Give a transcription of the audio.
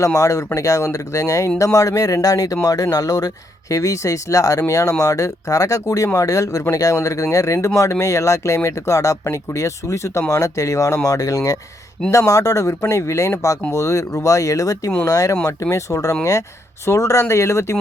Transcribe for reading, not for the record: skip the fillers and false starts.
மாடு விற்பனைக்காக வந்திருக்குதுங்க. இந்த மாடுமே ரெண்டாம் நீத்து மாடு, நல்ல ஒரு ஹெவி சைஸில் அருமையான மாடு, கறக்கக்கூடிய மாடுகள் விற்பனைக்காக வந்திருக்குதுங்க. ரெண்டு மாடுமே எல்லா கிளைமேட்டுக்கும் அடாப்ட் பண்ணிக்கூடிய சுழி சுத்தமான தெளிவான மாடுகள்ங்க. இந்த மாட்டோட விற்பனை விலைன்னு பார்க்கும்போது ரூபாய் 73,000 மட்டுமே சொல்கிறோங்க. சொல்கிற அந்த 73.